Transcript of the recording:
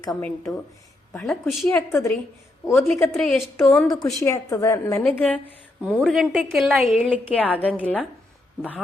Comment ಬಹಳ ಖುಷಿ ಆಗ್ತದ್ರಿ. ಓದ್ಲಿಕ್ಕತ್ರೆ ಎಷ್ಟೊಂದು ಖುಷಿ ಆಗ್ತದ. ನನಗೆ 3 ಗಂಟೆಗೆಲ್ಲ ಏಳಲಿಕ್ಕೆ ಆಗಂಗಿಲ್ಲ.